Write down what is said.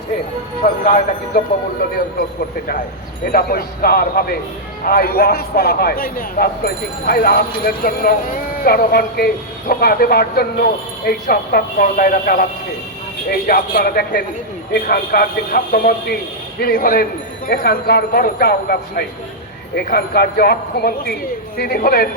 সরকার নাকি দ্রব্যমূল্য নিয়ন্ত্রণ করতে চায়। এটা পরিষ্কারভাবে I wash করা হয় রাজনৈতিক ফায়দা হাসিলের জন্য, জনগণকে ধোকা দেবার জন্য এই সব তৎপরতা এরা চালাচ্ছে। এই যে আপনারা দেখেন, এখানকার যে খাদ্যমন্ত্রী তিনি হলেন এখানকার বড় চাল ব্যবসায়ী, এখানকার যে অর্থমন্ত্রী তিনি হলেন।